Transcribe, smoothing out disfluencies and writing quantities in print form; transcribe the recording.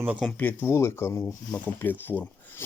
На комплект вулика, ну, на комплект форм.